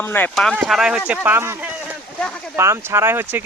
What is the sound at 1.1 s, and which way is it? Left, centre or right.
Speech, right.